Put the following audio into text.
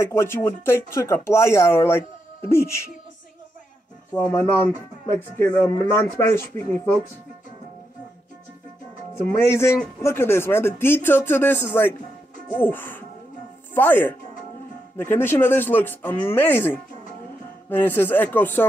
Like what you would take to a playa or like the beach. For all my non-Mexican, non-Spanish speaking folks. It's amazing. Look at this, man. The detail to this is like, oof, fire. The condition of this looks amazing. Then it says Eccosorm